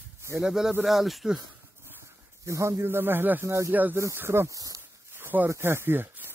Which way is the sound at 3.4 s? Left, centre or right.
Right.